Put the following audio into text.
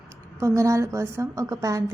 పొంగనాల కోసం ఒక ప్యాన్.